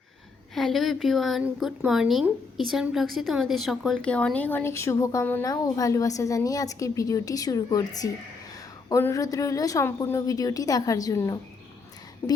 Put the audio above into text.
Hello everyone, good morning. Ishan ব্লগসে তোমাদের সকলকে অনেক অনেক শুভকামনা ও ভালোবাসা জানিয়ে আজকের ভিডিওটি শুরু করছি। অনুরোধ রইল সম্পূর্ণ ভিডিওটি দেখার জন্য।